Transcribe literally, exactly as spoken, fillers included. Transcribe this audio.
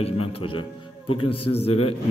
Ercüment Hoca. Bugün sizlere